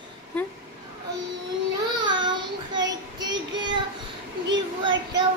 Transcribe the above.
হ্যাঁ। আম খাইতে গিয়ে।